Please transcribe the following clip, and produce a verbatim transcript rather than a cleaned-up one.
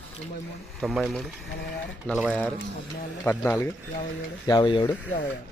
తొంభై మూడు. తొంభై మూడు. నలభై ఆరు. నలభై ఆరు. పద్నాలుగు. పద్నాలుగు. యాభై ఏడు. యాభై ఏడు. యాభై ఆరు.